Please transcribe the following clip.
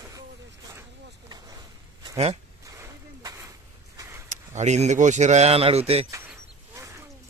ఆడు ఎందుకు కోసిరా అని అడిగితే.